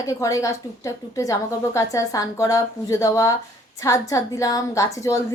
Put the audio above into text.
ঘরে গাছ টুকটাক টুকটাক জামা কাপড় কাচা, স্নান করা, পুজো দেওয়া, ছাদ ঝাড় দিলাম, গাছে জল।